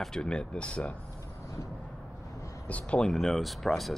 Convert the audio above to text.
Have to admit, this pulling the nose process.